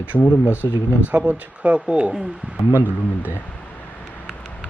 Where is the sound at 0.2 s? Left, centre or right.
Left.